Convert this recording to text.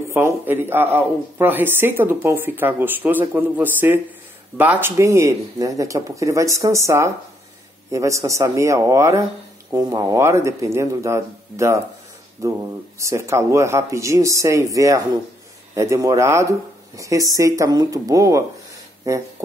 O pão, a receita do pão ficar gostoso é quando você bate bem ele, né? Daqui a pouco ele vai descansar meia hora ou uma hora, dependendo se é calor é rapidinho, se é inverno é demorado. Receita muito boa, né?